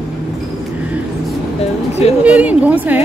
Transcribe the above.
Eu não sei Que geringonça é